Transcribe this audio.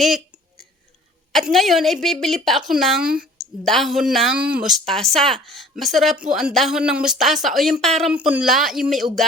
At ngayon ay bibili pa ako ng dahon ng mustasa. Masarap po ang dahon ng mustasa o yung parang punla, yung may ugat.